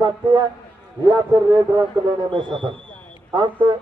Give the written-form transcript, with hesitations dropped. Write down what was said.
पाती है या फिर रेड अंक लेने में सफल। अंक।